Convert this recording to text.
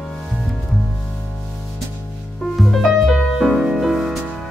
(no speech)